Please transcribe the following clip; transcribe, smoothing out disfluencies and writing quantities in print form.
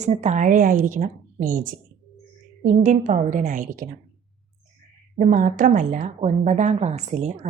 താഴെയായിരിക്കണം age. Indian പൗരനായിരിക്കണം. ഇത് മാത്രമല്ല, ഒൻപതാം ക്ലാസ്സിൽ.